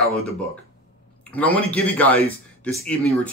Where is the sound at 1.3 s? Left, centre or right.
Centre.